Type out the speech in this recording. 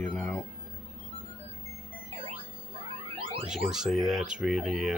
Now. As you can see there, it's really